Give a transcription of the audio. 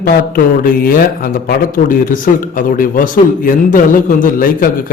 பார்ட்டோடைய அந்த படத்தோடைய ரிசல்ட், அதோடைய வசூல் எந்த அளவுக்கு வந்து லைக்காக்கு.